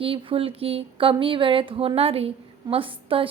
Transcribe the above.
फुलकी कमी वेळेत होणारी मस्त.